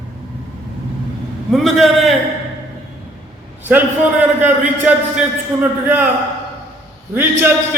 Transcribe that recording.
ముందుగానే cell phone కనుక recharge చేసుకున్నట్టుగా రీఛార్జ్.